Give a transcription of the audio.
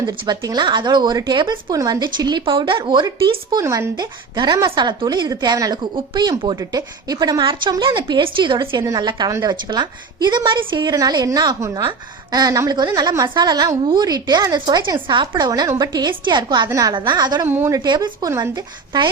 வந்துருச்சு பார்த்தீங்களா? அதோட 1 டேபிள் ஸ்பூன் வந்து chilli powder, 1 teaspoon வந்து கரம் மசாலா தூள், இதுக்கு தேவையான அளவுக்கு உப்பையும் போட்டுட்டு இப்போ நம்ம அரைச்சோம்ல அந்த பேஸ்ட் இதோட சேர்ந்து நல்லா கலந்து வச்சுக்கலாம். இது மாதிரி செய்யறனால என்ன ஆகும்னா நம்மளுக்கு வந்து நல்லா மசாலாலாம் ஊறிட்டு அந்த சோயா சங்க்ஸ் சாப்பிட உடனே ரொம்ப டேஸ்டியாக இருக்கும். அதனால தான் அதோட 3 டேபிள் ஸ்பூன் வந்து தயிர்.